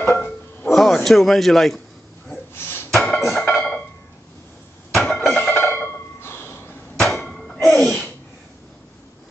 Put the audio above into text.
Oh, too many you like.